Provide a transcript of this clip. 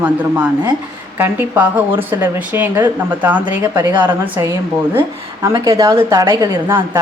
வந்துருமான்னு. கண்டிப்பாக ஒரு சில விஷயங்கள் நம்ம தாந்திரிக பரிகாரங்கள் செய்யும்போது நமக்கு ஏதாவது தடைகள் இருந்தால் அந்த